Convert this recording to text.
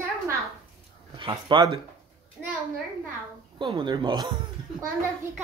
Normal. Raspado? Não, normal. Como normal? Quando eu fico